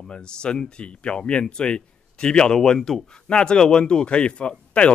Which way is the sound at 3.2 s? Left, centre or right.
Left.